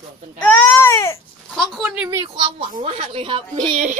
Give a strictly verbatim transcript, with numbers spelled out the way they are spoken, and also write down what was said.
เอ้ย ของคุณนี่มีความหวังมากเลยครับ มี